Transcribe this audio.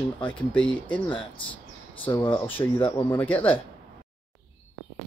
I can be in that. So I'll show you that one when I get there.